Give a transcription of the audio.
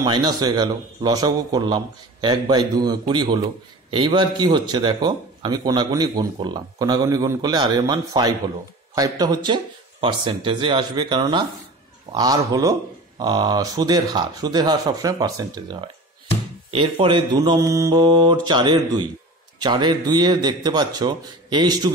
Minus হয়ে গেল, লসাগু করলাম, 1/20 হলো। এইবার কি হচ্ছে দেখো, আমি কোনাকুনি গুণ করলাম, কোনাকুনি গুণ করলে আর এর মান 5 হলো। 5টা হচ্ছে পার্সেন্টেজে আসবে, কেননা আর হলো সুদের হার, সুদের হার সবসময় পার্সেন্টেজে হয়। এরপরে 2 নম্বর 4-এর 2, 4-এর 2-এ দেখতে পাচ্ছ A is to.